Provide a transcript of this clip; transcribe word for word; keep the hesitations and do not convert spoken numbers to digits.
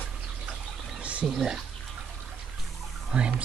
See the lime.